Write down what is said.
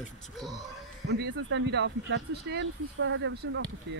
Zu können. Und wie ist es dann wieder auf dem Platz zu stehen? Fußball hat ja bestimmt auch gefehlt.